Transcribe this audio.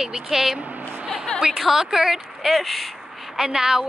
We came, we conquered-ish, and now